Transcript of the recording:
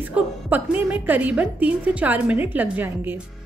इसको पकने में करीबन 3 से 4 मिनट लग जाएंगे।